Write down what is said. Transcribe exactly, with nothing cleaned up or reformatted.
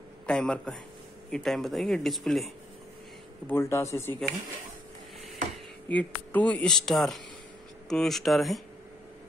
Timer का है, ये टाइम बताइए, ये डिस्प्ले है, वोल्टास एसी का है। ये to star to star है।